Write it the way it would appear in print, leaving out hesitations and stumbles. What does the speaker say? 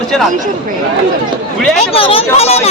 हे गरम झालं ना.